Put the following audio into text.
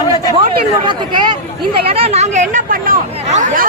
Boating விடுறதுக்கு இந்த இடம் நாங்க என்ன பண்ணோம்?